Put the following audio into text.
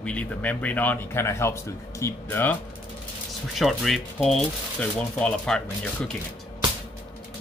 We leave the membrane on. It kind of helps to keep the short rib whole so it won't fall apart when you're cooking it.